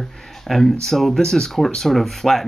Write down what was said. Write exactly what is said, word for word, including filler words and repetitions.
And so this is sort of flattening.